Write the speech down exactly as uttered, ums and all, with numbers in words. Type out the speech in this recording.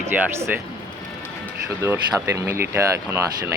যে আসছে, শুধু ওর সাথের মিলিটা এখনো আসে নাই।